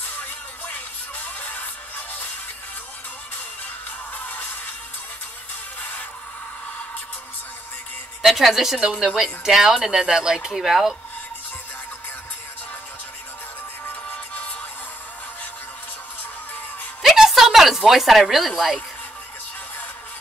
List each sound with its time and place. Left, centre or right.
1.1 s music: left
4.1 s music: left
8.2 s speech: centre
14.0 s music: left
17.0 s a sound: centre